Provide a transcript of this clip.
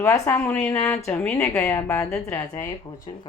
દુર્વાસા મુનિના જમીને ગયા બાદ જ રાજાએ ભોજન કર્યું.